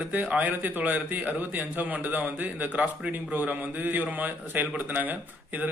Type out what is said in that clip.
அடுத்து 1965ஆம் ஆண்டு தான் வந்து இந்த cross breeding program வந்து தீவிரமாக செயல்படுத்தினாங்க.